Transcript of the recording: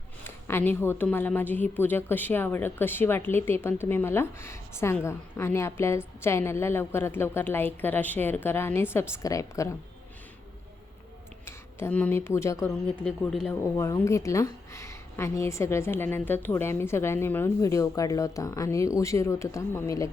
आणि हो, तुम्हाला माझी ही पूजा कशी वाटली ते पण तुम्ही मला सांगा. आणि आपल्या चॅनलला लवकरात लवकर लाईक करा, शेअर करा आणि सबस्क्राईब करा. तर मग मी पूजा करून घेतली, गुढीला ओवाळून घेतलं आणि हे सगळं झाल्यानंतर थोडे आम्ही सगळ्यांनी मिळून व्हिडिओ काढला होता आणि उशीर होत होता, मग मी लगेच.